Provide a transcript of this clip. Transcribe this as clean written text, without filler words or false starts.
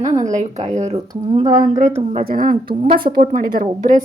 ನನ್ನ ಲೈವ್ ಕಾಯೋರು. ತುಂಬ ಅಂದರೆ ತುಂಬ ಜನ ನಂಗೆ ತುಂಬ ಸಪೋರ್ಟ್ ಮಾಡಿದ್ದಾರೆ. ಒಬ್ಬರೇ.